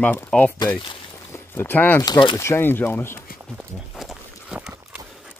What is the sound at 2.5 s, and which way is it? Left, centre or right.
Speech, left.